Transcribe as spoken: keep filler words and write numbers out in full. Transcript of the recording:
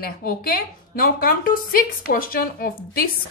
Okay, now come to sixth question of this.